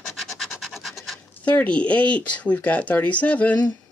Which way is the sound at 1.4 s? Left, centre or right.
Left.